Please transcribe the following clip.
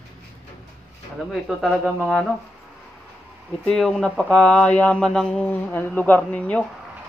Alam mo, ito talaga mga ano, ito yung napakayaman ng lugar ninyo.